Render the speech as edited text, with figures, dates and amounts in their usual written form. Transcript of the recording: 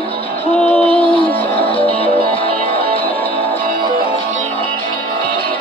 Hold.